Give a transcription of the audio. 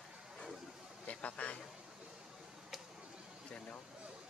ចេះប៉ាប៉ាចេះនៅ។